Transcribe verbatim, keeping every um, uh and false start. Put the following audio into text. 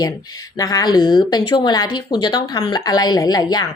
ยนนะคะ หรือเป็นช่วงเวลาที่คุณจะต้องทำอะไรหลาย ๆ อย่าง